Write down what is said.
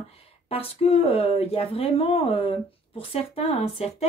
Parce que il y a vraiment, pour certains, hein, certaines,